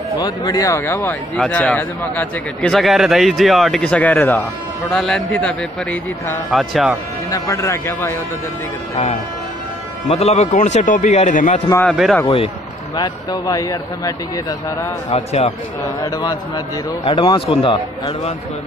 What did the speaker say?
बहुत बढ़िया हो गया भाई जी। अच्छा, किसा कह रहा था इजी हार्ड, किसा कह रहा था? थोड़ा लेंथी था पेपर, इजी था। अच्छा, जितना पढ़ रहा क्या भाई वो तो जल्दी करते। हाँ, मतलब कौन से टॉपिक आ रहे थे मैथ में बेरा कोई? मैथ तो भाई अर्थमेटिक ही था सारा। अच्छा, advance math zero. Advance कौन था? एडवांस।